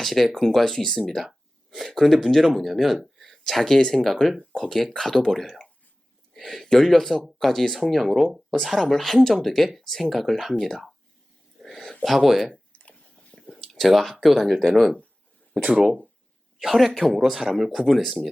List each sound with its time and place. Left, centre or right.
0.0 s speech: centre
11.6 s a sound: centre
12.0 s speech: centre
12.7 s chewing: left
13.3 s speech: centre
16.6 s speech: centre